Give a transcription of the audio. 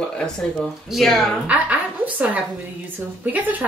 Senegal. Yeah. I'm so happy with you two. We get to try.